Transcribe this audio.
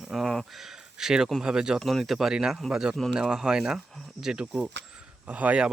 সেরকমভাবে যত্ন নিতে পারি না বা যত্ন নেওয়া হয় না, যেটুকু হয়।